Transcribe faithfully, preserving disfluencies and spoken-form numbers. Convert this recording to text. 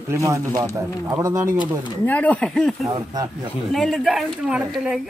കിളിമാനൂർ ഭാഗത്തായിരുന്നു. അവിടെ നിന്നാണ് ഇങ്ങോട്ട് വരുന്നത്. ഇങ്ങോട്ട് വരുന്നത് നെല്ലിത്താഴത്ത് മഠത്തിലേക്ക്.